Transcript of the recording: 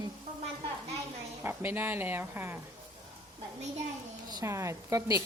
มันปรับได้ไหม ปรับไม่ได้แล้วค่ะ แบบไม่ได้แล้ว ใช่ ก็เด็ก